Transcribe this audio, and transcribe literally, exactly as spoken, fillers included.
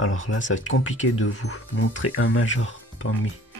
Alors là, ça va être compliqué de vous montrer un major parmi.